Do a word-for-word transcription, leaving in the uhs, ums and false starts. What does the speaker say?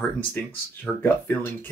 Her instincts, her gut feeling.